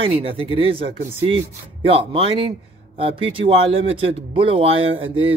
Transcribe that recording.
I think it is. I can see. Yeah, mining, Pty Limited, Bulawayo, and there